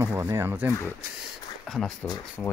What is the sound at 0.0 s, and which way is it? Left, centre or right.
Speech, centre.